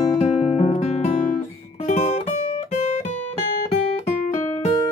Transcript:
(no speech)